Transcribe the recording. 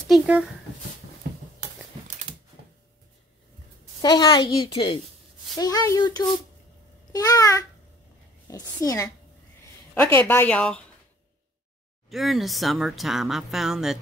Stinker. Say hi, YouTube. Say hi, YouTube. Say hi. It's Santa. Okay, bye, y'all. During the summertime, I found that